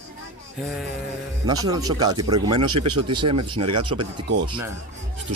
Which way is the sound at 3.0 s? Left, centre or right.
Centre.